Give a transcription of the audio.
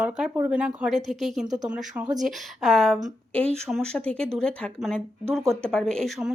দরকার পড়বে না, ঘরে থেকেই কিন্তু তোমরা সহজে এই সমস্যা থেকে দূরে থাক, মানে দূর করতে পারবে এই সমস্যা।